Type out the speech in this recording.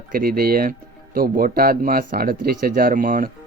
કરી દઈએ તો બોટાદમાં 37,000 મણ.